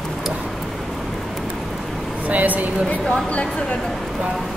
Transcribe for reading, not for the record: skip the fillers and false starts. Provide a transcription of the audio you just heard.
Så jeg ser ikke. Det er don't लाग्छ।